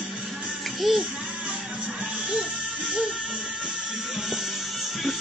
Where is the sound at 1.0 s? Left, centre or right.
Centre.